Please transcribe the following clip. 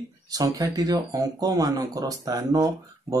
ସଂଖ୍ୟାଟିର ଅଙ୍କମାନଙ୍କର ସ୍ଥାନ।